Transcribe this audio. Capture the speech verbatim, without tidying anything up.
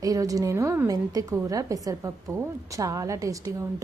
ఈరోజు నేను మెంతి కూర పెసరపప్పు చాలా టేస్టీగా ఉంటుంది.